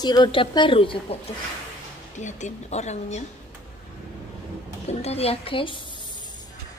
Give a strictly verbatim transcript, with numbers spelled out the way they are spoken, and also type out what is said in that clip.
Roda baru, coba tuh liatin orangnya. Bentar ya guys.